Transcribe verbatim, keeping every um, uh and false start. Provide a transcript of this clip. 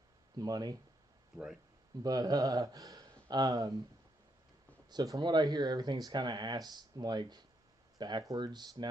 Money. Right. But uh, um, so from what I hear, everything's kind of ass like backwards.